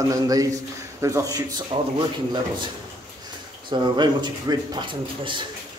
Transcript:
And then those offshoots are the working levels. So very much a grid pattern to this.